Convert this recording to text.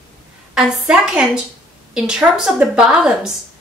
And second, in terms of the bottoms,